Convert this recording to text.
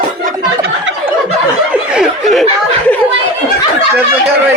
कसं करायचं?